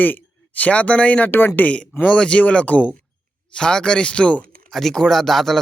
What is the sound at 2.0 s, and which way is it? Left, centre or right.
Speech, left.